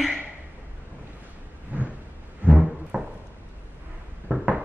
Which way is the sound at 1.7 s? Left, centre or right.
Right.